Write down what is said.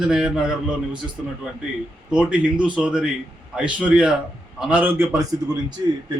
ఆంజనేయ నగర్లో నివసిస్తున్నటువంటి తోటి హిందూ సోదరి ఐశ్వర్య అనారోగ్య పరిస్థితి గురించి.